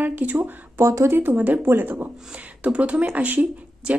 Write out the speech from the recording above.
কিছু পদ্ধতি তোমাদের বলে দেবো। তো প্রথমে আসি যে